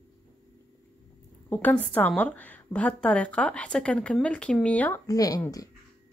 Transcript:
وكنستمر بهذه الطريقة حتى كنكمل الكمية اللي عندي.